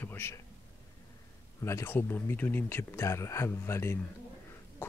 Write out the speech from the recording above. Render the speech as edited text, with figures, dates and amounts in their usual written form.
باشه. ولی خب ما می‌دونیم که در اولین.